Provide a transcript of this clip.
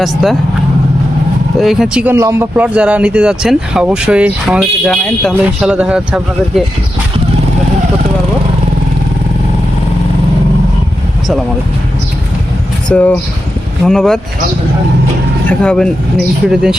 রাস্তা। তো এখানে চিকন লম্বা প্লট যারা নিতে যাচ্ছেন অবশ্যই আমাদেরকে জানান, তাহলে ইনশাল্লাহ দেখা যাচ্ছে আপনাদেরকে হেল্প করতে পারবো। আসসালামু আলাইকুম। সো ধন্যবাদ, দেখা হবে নেক্সট ভিডিওতে।